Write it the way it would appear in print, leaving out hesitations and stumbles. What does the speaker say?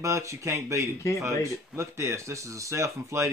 Bucks, you can't beat it, folks. Beat it. Look at this. This is a self-inflating.